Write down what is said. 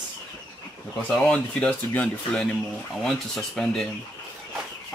Because I don't want the feeders to be on the floor anymore. I want to suspend them.